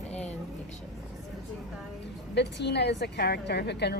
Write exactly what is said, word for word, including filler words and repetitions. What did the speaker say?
And fiction. Bettina is a character who can